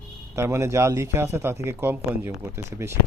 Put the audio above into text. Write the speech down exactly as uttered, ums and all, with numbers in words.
তার মানে যা লিখে আছে তা থেকে কম কনজিউম করতেছে, বেশি।